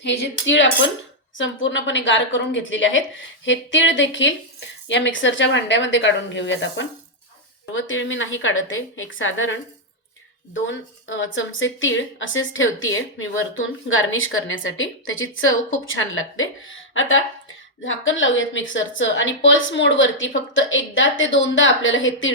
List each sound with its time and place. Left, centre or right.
0.0 s a woman's voice: left